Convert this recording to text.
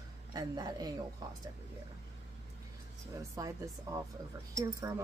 and that annual cost every year. So I'm going to slide this off over here for a moment.